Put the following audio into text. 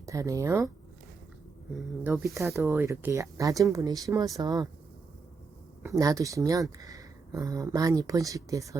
노비타네요. 노비타도 이렇게 낮은 분에 심어서 놔두시면 많이 번식돼서.